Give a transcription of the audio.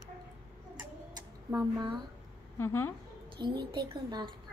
Mama, can you take a bath?